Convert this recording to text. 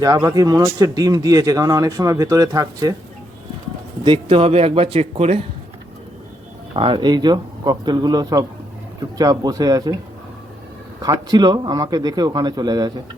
যা পাখি মনে হচ্ছে ডিম দিয়েছে, কারণ অনেক সময় ভেতরে থাকছে, দেখতে হবে একবার চেক করে। আর এই যে ককটেলগুলো সব চুপচাপ বসে আছে, খাচ্ছিল, আমাকে দেখে ওখানে চলে গেছে।